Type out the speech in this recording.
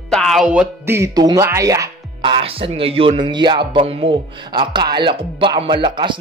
Tao at dito nga ya. Asan ngayon ang yabang mo? Akala ko ba malakas?